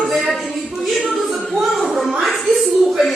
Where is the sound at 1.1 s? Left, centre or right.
Centre.